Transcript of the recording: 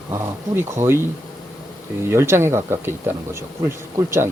꿀이 거의 10장에 가깝게 있다는 거죠. 꿀장이.